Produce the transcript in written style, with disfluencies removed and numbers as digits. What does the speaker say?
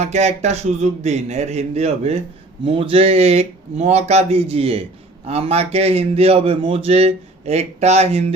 আমাকে একটা সুযোগ দিন, এর হিন্দি হবে মুঝে এক মৌকা দিজিয়ে। আমাকে হিন্দি হবে মুঝে একটা হিন্দি।